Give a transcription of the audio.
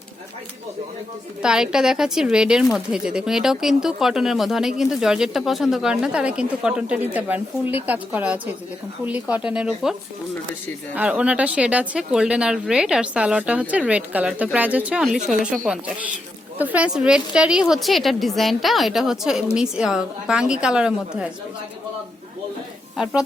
তো আরেকটা দেখাচ্ছি রেড এর মধ্যে, যে দেখুন এটাও কিন্তু কটনের মধ্যে। অনেকে কিন্তু জর্জেটটা পছন্দ করেন না, তারা কিন্তু কটনটা নিতে পারেন। ফুললি কাজ করা আছে, যে দেখুন ফুললি কটনের উপর। আর ওনাটা শেড আছে গোল্ডেন আর রেড, আর সালোয়ারটা হচ্ছে রেড কালার। তো প্রাইস হচ্ছে অনলি 1650। তো ফ্রেন্ডস, রেডটারই হচ্ছে এটা ডিজাইনটা, এটা হচ্ছে মিস বাঙ্গি কালারের মধ্যে আসবে। আর।